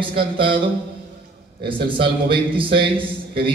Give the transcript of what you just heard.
Cantado es el Salmo 26, que dice: